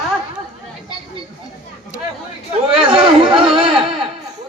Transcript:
ઓવે છે. હવે.